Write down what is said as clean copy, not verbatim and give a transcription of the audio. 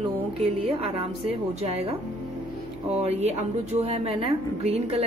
लोगों के लिए आराम से हो जाएगा। और ये अमरूद जो है मैंने ग्रीन कलर।